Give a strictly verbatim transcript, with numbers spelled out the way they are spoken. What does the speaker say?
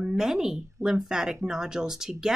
Many lymphatic nodules together.